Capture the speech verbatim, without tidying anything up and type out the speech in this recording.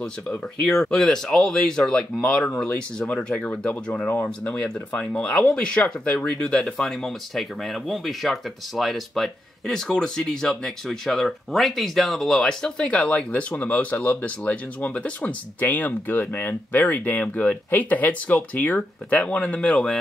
Exclusive over here. Look at this. All these are like modern releases of Undertaker with double jointed arms, and then we have the Defining Moment. I won't be shocked if they redo that Defining Moments Taker, man. I won't be shocked at the slightest, but it is cool to see these up next to each other. Rank these down below. I still think I like this one the most. I love this Legends one, but this one's damn good, man. Very damn good. Hate the head sculpt here, but that one in the middle, man.